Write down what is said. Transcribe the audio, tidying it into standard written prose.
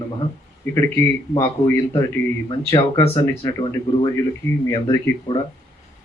నమః. ఇక్కడికి మాకు ఇంతటి మంచి అవకాశాన్ని ఇచ్చినటువంటి గురువర్యులకి, మీ అందరికీ కూడా.